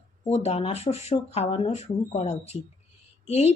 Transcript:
ও দানাশস্য খাওয়ানো শুরু করা উচিত। এই।